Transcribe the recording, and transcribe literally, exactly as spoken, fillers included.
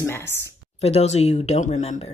Mess. For those of you who don't remember.